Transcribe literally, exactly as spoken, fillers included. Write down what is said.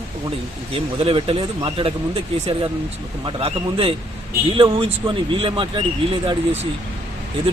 తప్పకుండా ఇంకేం మొదలు పెట్టలేదు. మాట్లాడక ముందే, కేసీఆర్ గారి నుంచి ఒక మాట రాకముందే వీళ్ళే ఊహించుకొని, వీళ్ళే మాట్లాడి, వీళ్ళే దాడి చేసి ఎదుటి.